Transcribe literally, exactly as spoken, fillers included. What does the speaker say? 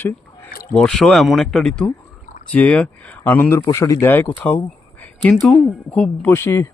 বর্ষাও এমন একটা ঋতু যে আনন্দের প্রসারী দেয় কোথাও, কিন্তু খুব বেশি।